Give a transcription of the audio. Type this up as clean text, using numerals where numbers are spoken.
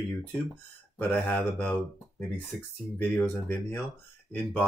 YouTube, but I have about maybe 16 videos on Vimeo. In